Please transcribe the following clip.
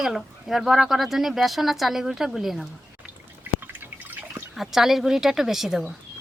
গেল। এবার বড়া করার জন্য বেসন আর চালের গুঁড়িটা গুলিয়ে নেব। আর চালের গুঁড়িটা একটু বেশি দেবো।